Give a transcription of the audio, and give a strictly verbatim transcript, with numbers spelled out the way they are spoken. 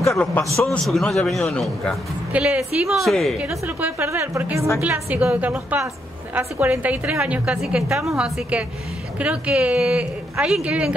Carlos Pazonso que no haya venido nunca. ¿Qué le decimos? Sí. Que no se lo puede perder porque es un clásico de Carlos Paz. Hace cuarenta y tres años casi que estamos, así que creo que alguien que vive en